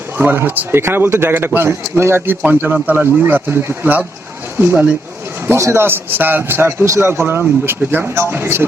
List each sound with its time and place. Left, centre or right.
0.2 s a man's voice: right